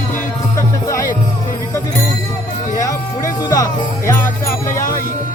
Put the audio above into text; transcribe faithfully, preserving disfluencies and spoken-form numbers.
जी तीर्थक्षेत्र आहेत ते विकसित होऊन या पुढे सुद्धा या अशा आपल्या या.